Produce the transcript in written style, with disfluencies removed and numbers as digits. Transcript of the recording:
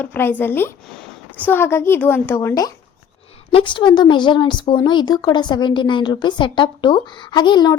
ಪ್ರೈಸಲ್ಲಿ. ಸೊ ಹಾಗಾಗಿ ಇದು ಒಂದು ತೊಗೊಂಡೆ. ನೆಕ್ಸ್ಟ್ ಒಂದು ಮೆಜರ್ಮೆಂಟ್ ಸ್ಪೂನು. ಇದು ಕೂಡ ₹79, set of 2. ಹಾಗೆ ಇಲ್ಲಿ.